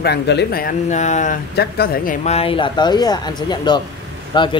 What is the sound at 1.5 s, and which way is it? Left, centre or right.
Speech, left.